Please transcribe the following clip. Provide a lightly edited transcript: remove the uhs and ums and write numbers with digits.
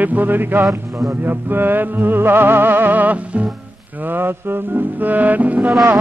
Devo dedicarla alla mia bella, che sentenne la.